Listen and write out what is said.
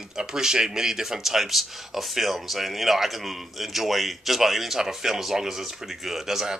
Appreciate many different types of films, and you know, I can enjoy just about any type of film as long as it's pretty good. It doesn't have